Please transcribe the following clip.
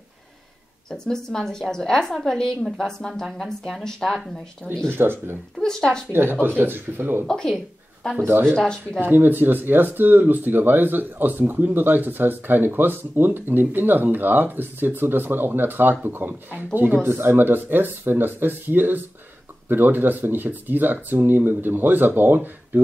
So, jetzt müsste man sich also erstmal überlegen, mit was man dann ganz gerne starten möchte. Und ich bin Startspieler. Du bist Startspieler. Ja, ich habe das letzte Spiel verloren. Okay, dann bist du Startspieler. Ich nehme jetzt hier das erste, lustigerweise, aus dem grünen Bereich, das heißt keine Kosten. Und in dem inneren Rad ist es jetzt so, dass man auch einen Ertrag bekommt. Ein Bonus. Hier gibt es einmal das S. Wenn das S hier ist, bedeutet das, wenn ich jetzt diese Aktion nehme mit dem Häuserbauen,